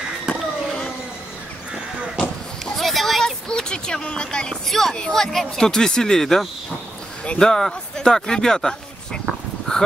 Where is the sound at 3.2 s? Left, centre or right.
Centre.